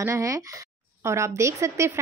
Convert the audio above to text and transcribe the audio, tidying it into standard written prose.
है। और आप देख सकते हैं।